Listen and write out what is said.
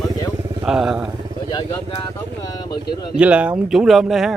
10 triệu. À. Rồi giờ gom ra tốn 10 triệu rồi. Vậy là ông chủ rơm đây ha.